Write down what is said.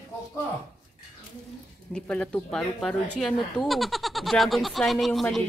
Hindi pala to paru-paro, G. Ano to? Dragonfly na yung maliliit.